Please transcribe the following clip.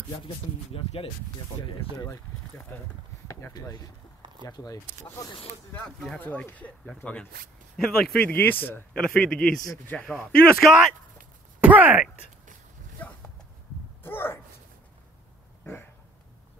You have to get some. You have to get it. You have to get it. You have to like. You have to like. You have to like. You have to like. You have to like. You have to like feed the geese. Gotta feed the geese. You have to jack off. You just got pranked. Pranked.